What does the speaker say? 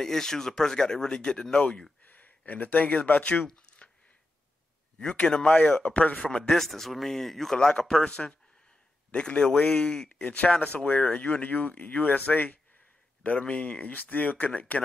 Issues, a person got to really get to know you. And the thing is about you, you can admire a person from a distance. I mean, you can like a person. They can live way in China somewhere, and you in the USA. That I mean, you still can.